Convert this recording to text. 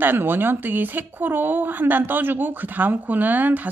단 원형뜨기 3코로 한 단 떠주고 그 다음 코는